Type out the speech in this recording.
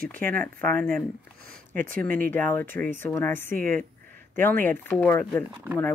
You cannot find them at too many Dollar Trees. So when I see it, they only had four that when I